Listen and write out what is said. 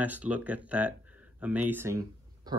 Last look at that amazing pearl.